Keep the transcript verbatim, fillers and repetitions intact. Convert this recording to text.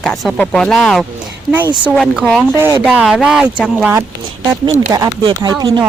กะสปปลาว ในส่วนของเรดาร์รายจังหวัด แอดมินก็อัปเดตให้พี่น้อง